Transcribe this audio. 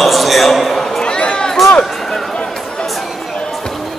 나와주세요.